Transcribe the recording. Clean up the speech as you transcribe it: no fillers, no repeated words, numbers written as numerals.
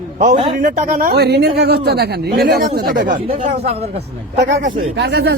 হ্যাঁ, ওই ঋণের টাকা না? ওই ঋণের কাগজটা দেখান, ঋণের কাগজটা দেখান। দেখান। টাকার কাছে। কার কাছে?